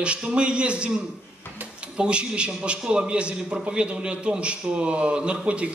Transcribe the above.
Что мы ездим по училищам, по школам ездили, проповедовали о том, что наркотик.